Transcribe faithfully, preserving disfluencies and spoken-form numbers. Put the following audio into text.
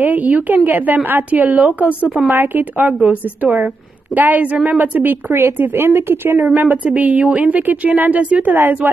You can get them at your local supermarket or grocery store. Guys, remember to be creative in the kitchen. Remember to be you in the kitchen and just utilize what